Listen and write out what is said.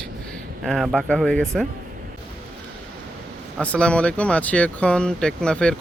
বাঁকা হয়ে গেছে। আসসালামু আলাইকুম, আছি এখন টেকনাফের।